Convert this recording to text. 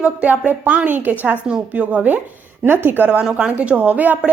વખતે આપણે પાણી કે છાશનો ઉપયોગ હવે નથી કરવાનો, કારણ કે જો હવે આપણે